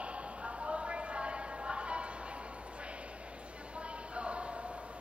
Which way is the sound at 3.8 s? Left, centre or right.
Right.